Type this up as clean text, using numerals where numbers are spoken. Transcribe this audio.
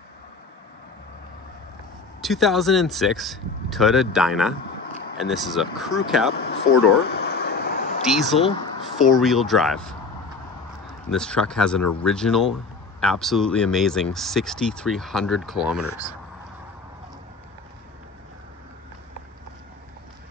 2006 Toyota Dyna, and this is a crew cab, four-door, diesel, four-wheel drive. And this truck has an original, absolutely amazing 6,300 kilometers.